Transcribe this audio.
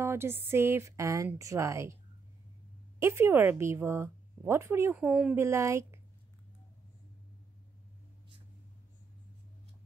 Lodge is safe and dry. If you were a beaver, what would your home be like?